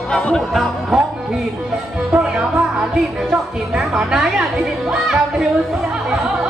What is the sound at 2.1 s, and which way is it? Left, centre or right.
Music, centre.